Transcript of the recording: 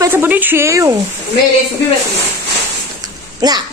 Tá bonitinho. Mereço, viu, Beatriz? Não.